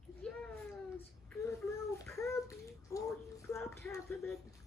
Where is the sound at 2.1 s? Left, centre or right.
Centre.